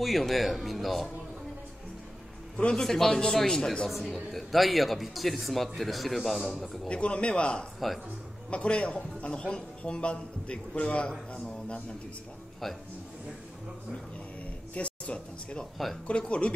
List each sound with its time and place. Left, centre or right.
0.0 s speech: centre
2.5 s a man's voice: centre
3.9 s speech: centre
6.9 s a man's voice: left
14.7 s a man's voice: left